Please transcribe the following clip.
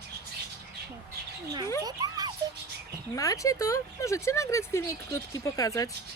Macie to macie. Macie to? Możecie nagrać filmik krótki, pokazać.